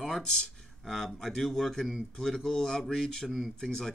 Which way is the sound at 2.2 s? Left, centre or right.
Centre.